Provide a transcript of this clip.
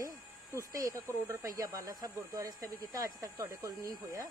तुस ते 1 करोड़ रपेआ बाला साहब गुरुद्वारे आस्तै बी दित्ता, अज्ज तक थुआढ़े कोल नहीं होया।